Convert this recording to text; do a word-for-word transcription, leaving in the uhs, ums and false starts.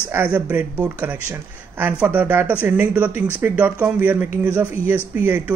As a breadboard connection. And for the data sending to the ThingSpeak dot com, we are making use of E S P eight two.